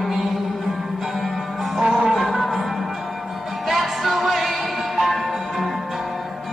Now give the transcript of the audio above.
Me. Oh, that's the way.